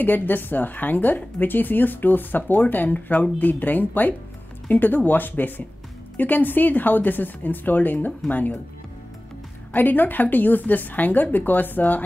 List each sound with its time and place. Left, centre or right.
0.0 s a woman's voice: left
9.7 s a woman's voice: left